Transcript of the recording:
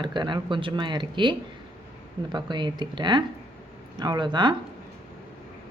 இருக்குது, அதனால் கொஞ்சமாக இறக்கி இந்த பக்கம் ஏற்றிக்கிறேன். அவ்வளோதான்.